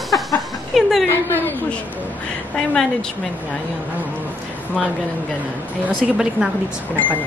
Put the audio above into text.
Yun talaga yung pinupush ko. Time management nga, yun. Oo. Mga ganun-ganon. Ayun, sige, balik na ako dito sa pinapanood.